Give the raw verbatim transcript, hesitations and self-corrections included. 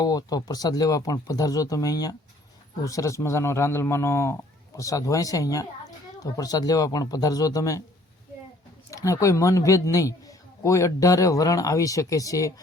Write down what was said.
આવો તો પ્રસાદ લેવા પણ પધારજો તમે અહીંયા. બહુ સરસ મજાનો રાંદલમાંનો પ્રસાદ હોય છે અહીંયા, તો પ્રસાદ લેવા પણ પધારજો તમે. અને કોઈ મનભેદ નહીં, કોઈ અઢારે વરણ આવી શકે છે.